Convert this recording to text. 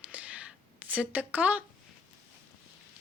Це така.